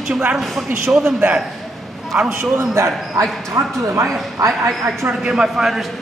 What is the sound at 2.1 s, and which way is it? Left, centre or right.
Speech, right.